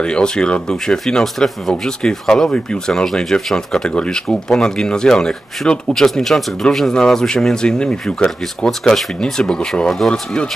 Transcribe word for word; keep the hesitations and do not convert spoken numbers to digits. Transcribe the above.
Osir odbył się finał strefy wałbrzyskiej w halowej piłce nożnej dziewcząt w kategorii szkół ponadgimnazjalnych. Wśród uczestniczących drużyn znalazły się między innymi piłkarki z Kłodzka, Świdnicy, Boguszowa Gorc i oczywiście.